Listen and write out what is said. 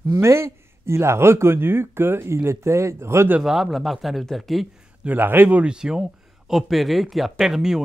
Mais il a reconnu qu'il était redevable à Martin Luther King de la révolution opérée qui a permis aux